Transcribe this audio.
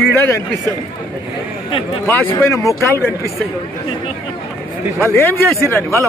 ఈడ కనిపిస్తాయి, పాసిపోయిన ముఖాలు కనిపిస్తాయి. వాళ్ళు ఏం చేసిరని వాళ్ళ.